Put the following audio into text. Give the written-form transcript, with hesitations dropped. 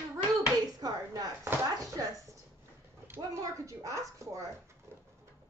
True base card next. That's just, what more could you ask for?